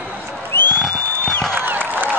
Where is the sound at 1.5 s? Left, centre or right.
Right.